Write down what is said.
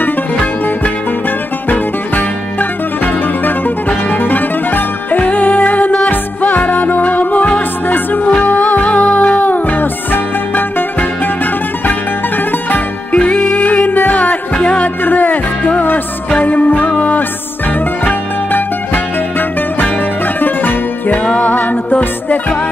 Ένας παράνομος δεσμός είναι αγιατρευτός καημός. Κι αν το στεφάνι